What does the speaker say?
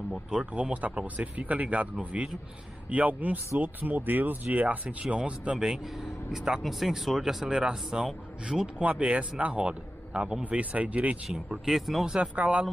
No motor, que eu vou mostrar para você, fica ligado no vídeo. E alguns outros modelos de EA111 também está com sensor de aceleração junto com ABS na roda, tá? Vamos ver isso aí direitinho, porque senão você vai ficar lá no